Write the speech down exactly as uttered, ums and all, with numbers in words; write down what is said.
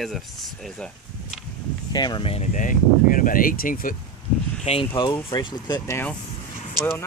As a, as a cameraman today. I got about an eighteen foot cane pole, freshly cut down. Well, not.